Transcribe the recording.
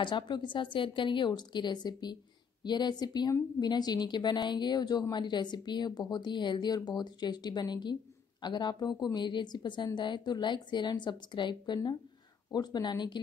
आज आप लोगों के साथ शेयर करेंगे ओट्स की रेसिपी। ये रेसिपी हम बिना चीनी के बनाएंगे और जो हमारी रेसिपी है बहुत ही हेल्दी और बहुत ही टेस्टी बनेगी। अगर आप लोगों को मेरी रेसिपी पसंद आए तो like, share and subscribe करना। ओट्स बनाने के